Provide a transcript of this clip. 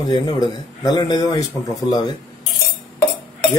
கொஞ்சம் எண்ணெய் விடுங்க. நல்ல எண்ணெய் தான் யூஸ் பண்ணுறோம் ஃபுல்லாகவே.